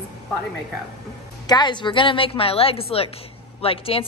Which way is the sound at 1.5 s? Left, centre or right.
Centre.